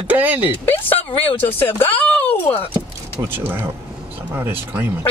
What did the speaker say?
Candy. Be so real with yourself. Go. Oh, chill out. Stop all that screaming.